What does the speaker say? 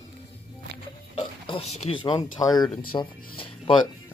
Excuse me, I'm tired and stuff. But